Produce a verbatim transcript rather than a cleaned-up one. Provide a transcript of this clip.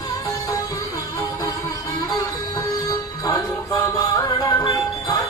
అనుపమానమై.